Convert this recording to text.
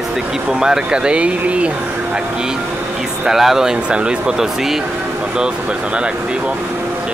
Este equipo marca Daly, aquí instalado en San Luis Potosí, con todo su personal activo.